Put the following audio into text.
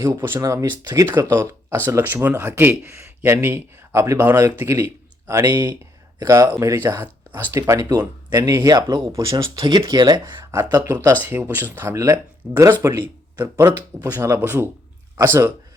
हे उपोषण आम्ही स्थगित करत आहोत, असं लक्ष्मण हाके यांनी आपली भावना व्यक्त केली आणि एका महिलेच्या हस्ते पाणी पिऊन त्यांनी हे आपलं उपोषण स्थगित केलं आहे. आता तुर्तास हे उपोषण थांबलेलं आहे. गरज पडली तर परत उपोषणाला बसू असं.